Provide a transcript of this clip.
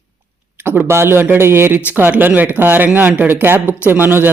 అప్పుడు బాలు అంటాడు, ఏ రిచ్ కార్లో అని వెటకారంగా అంటాడు. క్యాబ్ బుక్ చేయి మనోజ్.